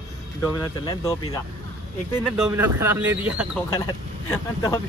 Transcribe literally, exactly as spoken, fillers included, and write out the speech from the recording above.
Domino's चल रहे हैं, दो पिज़्ज़ा। एक तो इन्हें डोमिनोज का नाम ले दिया गलत, दो।